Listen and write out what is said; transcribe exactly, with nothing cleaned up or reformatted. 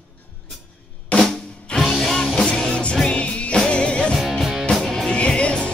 I like to dress. Yes.